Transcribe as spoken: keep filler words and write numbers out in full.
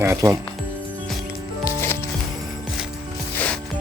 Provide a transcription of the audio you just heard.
น้าท่วม